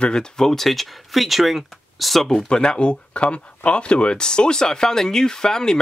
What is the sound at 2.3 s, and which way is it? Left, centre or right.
Speech, left.